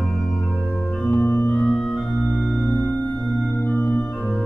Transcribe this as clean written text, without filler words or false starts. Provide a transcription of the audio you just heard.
(no speech)